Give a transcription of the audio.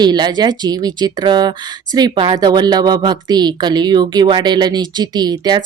लीला ज्याची विचित्र. श्रीपाद वल्लभ भक्ती कलियुगी वाढेल निश्चिती. त्याच.